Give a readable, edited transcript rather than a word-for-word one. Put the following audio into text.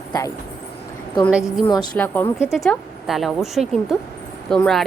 তাই তোমরা যদি মশলা কম খেতে চাও তাহলে অবশ্যই কিন্তু তোমরা।